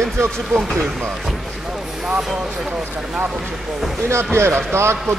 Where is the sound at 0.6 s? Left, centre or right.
Centre.